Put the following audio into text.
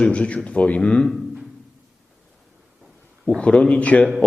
W życiu Twoim uchroni Cię.